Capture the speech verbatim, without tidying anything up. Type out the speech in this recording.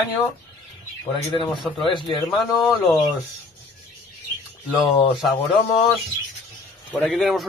Año. Por aquí tenemos otro Esli hermano, los, los Agoromos. Por aquí tenemos